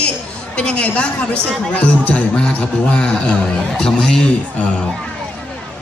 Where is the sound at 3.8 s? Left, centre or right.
Centre.